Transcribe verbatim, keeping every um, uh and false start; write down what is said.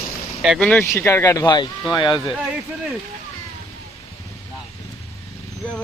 এখনো শিকার ঘাট ভাই, সময় আছে।